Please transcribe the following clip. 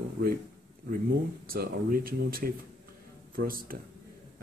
Remove the original chip first.